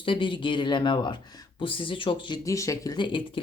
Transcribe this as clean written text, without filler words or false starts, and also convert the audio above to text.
Bir gerileme var. Bu sizi çok ciddi şekilde etkiliyor.